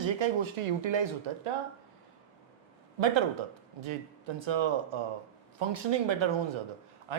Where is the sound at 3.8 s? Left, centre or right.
Right.